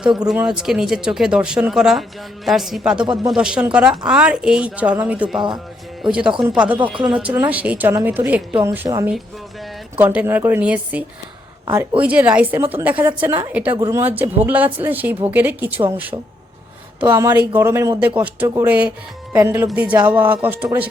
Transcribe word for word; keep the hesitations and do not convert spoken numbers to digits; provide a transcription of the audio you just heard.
তো গুরু মহারাজকে নিজের চোখে দর্শন করা, তার শ্রী পাদপদ্ম দর্শন করা আর এই চরণামৃত পাওয়া। ওই যে তখন পাদপ্রক্ষালন হচ্ছিল না, সেই চরণামৃতরই একটু অংশ আমি কন্টেনার করে নিয়ে এসেছি। আর ওই যে রাইসের মতন দেখা যাচ্ছে না, এটা গুরু মহারাজ যে ভোগ লাগাচ্ছিলেন সেই ভোগেরই কিছু অংশ। তো আমার এই গরমের মধ্যে কষ্ট করে প্যান্ডেল অবধি যাওয়া, কষ্ট করে।